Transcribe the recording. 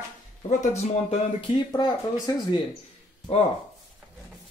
Eu vou estar desmontando aqui para vocês verem. Ó.